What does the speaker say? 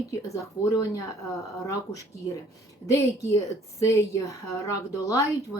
Захворювання раку шкіри. Деякі цей рак долають.